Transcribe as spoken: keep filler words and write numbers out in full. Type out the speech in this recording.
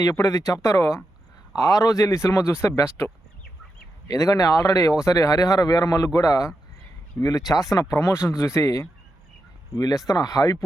ఎప్పుడైతే చెప్తారో ఆ రోజు వెళ్ళి సినిమా చూస్తే బెస్ట్. ఎందుకంటే ఆల్రెడీ ఒకసారి హరిహర వీరమల్లు కూడా వీళ్ళు చేస్తున్న ప్రమోషన్స్ చూసి, వీళ్ళు ఇస్తున్న హైప్.